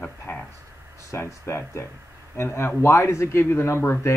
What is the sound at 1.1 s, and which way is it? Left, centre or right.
Speech, left.